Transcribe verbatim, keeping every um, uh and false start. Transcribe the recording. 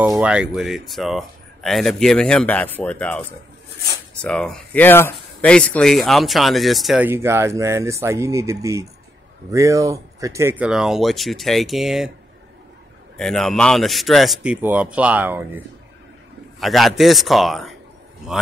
Right with it. So I ended up giving him back four thousand. So yeah, basically I'm trying to just tell you guys, man, it's like you need to be real particular on what you take in and the amount of stress people apply on you. I got this car.